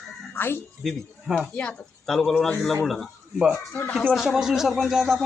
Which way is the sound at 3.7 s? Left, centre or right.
Left.